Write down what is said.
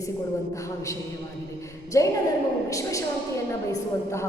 ತಿಳಿಸಿಕೊಡುವಂತಹ ವಿಷಯವಾಗಿದೆ. ಜೈನ ಧರ್ಮವು ವಿಶ್ವಶಾಂತಿಯನ್ನು ಬಯಸುವಂತಹ.